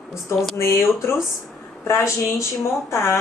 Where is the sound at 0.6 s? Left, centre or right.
Left.